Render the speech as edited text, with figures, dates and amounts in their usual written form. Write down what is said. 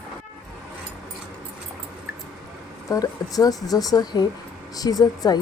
तर जसजसं हे शिजत जाईल.